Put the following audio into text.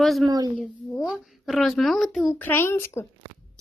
Розмовити українську.